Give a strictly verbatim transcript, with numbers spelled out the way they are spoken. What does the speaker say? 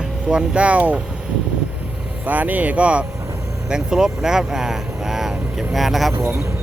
ส่วนเจ้า ซานี่ก็ แต่งสลบนะครับอ่าอ่าเก็บงานนะครับผม